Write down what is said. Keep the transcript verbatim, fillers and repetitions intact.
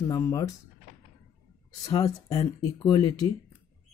Numbers, such an equality.